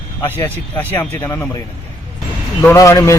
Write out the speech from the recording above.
अशी आमची त्यांना नम्र विनंती आहे. लोणार आणि.